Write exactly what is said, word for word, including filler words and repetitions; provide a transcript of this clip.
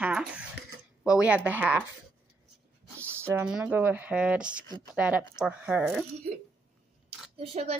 Half. Well, we have the half. So I'm gonna go ahead and scoop that up for her. The sugar.